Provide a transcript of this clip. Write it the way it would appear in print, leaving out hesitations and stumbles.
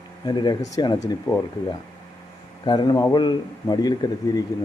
അതിന്റെ രഹസ്യമാണ് അച്ഛൻ ഇപ്പോൾ ഓർക്കുക. കാരണം അവൾ മടിയിൽ കിടത്തിയിരിക്കുന്ന.